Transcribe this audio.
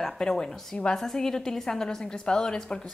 Pero bueno, si vas a seguir utilizando los encrespadores porque